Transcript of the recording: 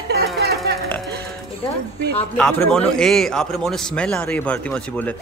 आपरे mono smell आ रही है, भारती मासी बोले।